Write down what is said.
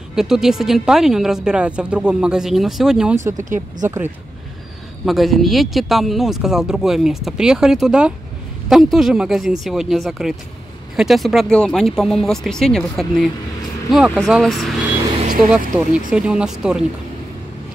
Говорит, тут есть один парень, он разбирается в другом магазине, но сегодня он все-таки закрыт. Магазин. Едьте там, ну, он сказал, другое место. Приехали туда, там тоже магазин сегодня закрыт. Хотя Субрат говорил, они, по-моему, в воскресенье выходные. Ну, оказалось, что во вторник. Сегодня у нас вторник.